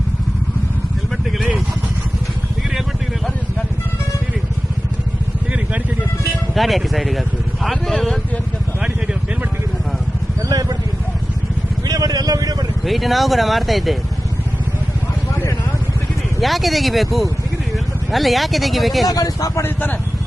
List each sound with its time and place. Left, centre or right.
5.5 s vehicle: centre
6.5 s speech: centre
10.5 s speech: right
11.9 s vehicle: right
12.8 s speech: centre
16.4 s speech: centre
19.0 s speech: left
19.6 s speech: left